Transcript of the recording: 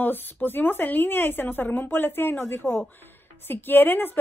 Nos pusimos en línea y se nos arrimó un policía y nos dijo, si quieren esperar.